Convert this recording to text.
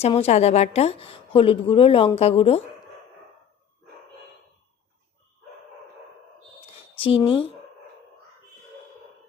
চামচ আদা বাটা, হলুদ গুঁড়ো, লঙ্কা গুঁড়ো, চিনি।